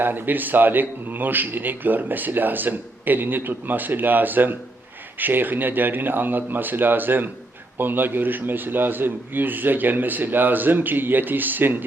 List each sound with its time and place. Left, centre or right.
0.0 s a man's voice: right